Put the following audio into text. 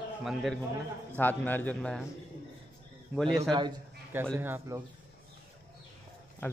मंदिर घूमने, साथ में अर्जुन भाई हैं। बोलिए सर। कैसे हैं आप लोग?